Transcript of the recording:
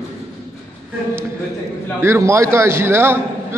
Bir Muay Thai'ciyle bir